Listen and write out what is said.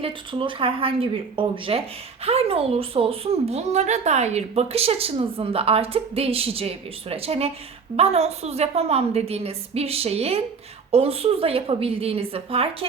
Tutulur herhangi bir obje, her ne olursa olsun bunlara dair bakış açınızın da artık değişeceği bir süreç. Hani ben onsuz yapamam dediğiniz bir şeyin onsuz da yapabildiğinizi fark